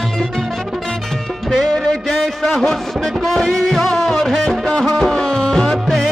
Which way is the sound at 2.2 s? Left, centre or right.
Centre.